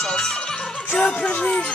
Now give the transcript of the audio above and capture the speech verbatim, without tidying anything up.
Jeopardy.